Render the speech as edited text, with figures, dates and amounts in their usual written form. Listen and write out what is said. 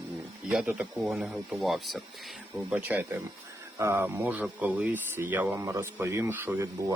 Я до такого не готувався. Вибачайте, може, колись я вам розповім, що відбувається.